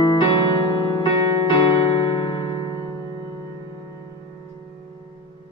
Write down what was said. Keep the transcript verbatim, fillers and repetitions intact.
(no speech)